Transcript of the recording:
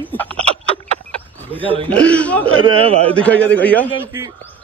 अरे भाई दिखाइए दिखाइए।